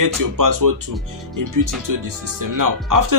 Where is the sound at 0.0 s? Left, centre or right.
Right.